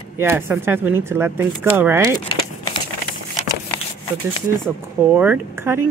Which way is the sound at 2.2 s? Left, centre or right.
Left.